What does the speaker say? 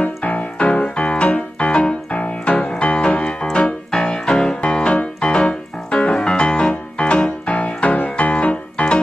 (no speech)